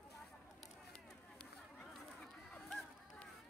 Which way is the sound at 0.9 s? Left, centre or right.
Centre.